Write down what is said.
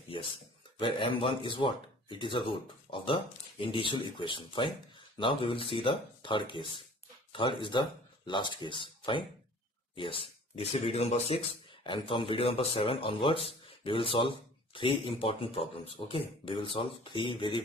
Yes. Where m1 is what? It is a root of the indicial equation. Fine. Now we will see the third case. Third is the last case. Fine. Yes. This is video number 6, and from video number 7 onwards, we will solve three important problems. Okay. We will solve three very,